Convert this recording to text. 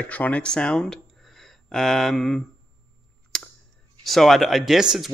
Electronic sound. So I guess it's